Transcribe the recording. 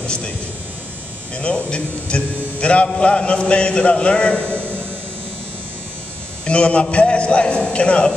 Mistakes? You know, did I apply enough things that I learned? You know, in my past life, can I